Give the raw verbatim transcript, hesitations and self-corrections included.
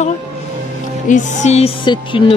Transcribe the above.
Ici, c'est une